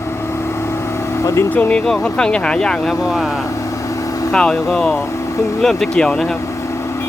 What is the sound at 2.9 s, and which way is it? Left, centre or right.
Speech, centre.